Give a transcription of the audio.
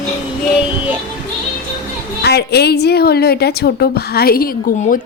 আর এই যে হলো এটা ছোট ভাই।